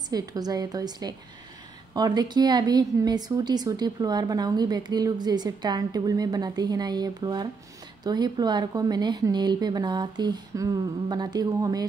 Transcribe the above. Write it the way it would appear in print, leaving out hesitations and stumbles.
Set हो जाए तो इसलिए। और देखिए अभी मैं छोटी छोटी फ्लावर बनाऊंगी, बेकरी लुक जैसे टर्न टेबल में बनाती है ना ये फ्लावर, तो ही फ्लावर को मैंने नेल पे बनाती हूँ।